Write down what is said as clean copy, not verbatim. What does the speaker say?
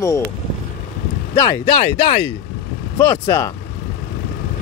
Dai, dai, dai! Forza!